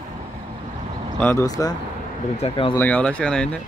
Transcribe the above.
Mana do'stlar, birinchi akamiz bilan gaplashgan endi.